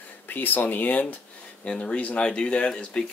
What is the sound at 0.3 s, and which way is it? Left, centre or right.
Speech, left.